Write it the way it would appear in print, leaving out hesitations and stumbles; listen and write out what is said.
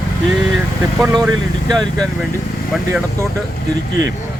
ഈ ടിപ്പർ ലോറിയിൽ ഇടിക്കാതിരിക്കാൻ വേണ്ടി വണ്ടി ഇടത്തോട്ട് തിരിക്കുകയും.